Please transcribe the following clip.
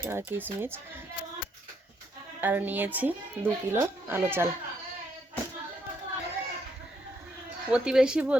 কিশমিশ, আর নিয়েছি 2 কিলো আলো চাল। প্রতিবেশী।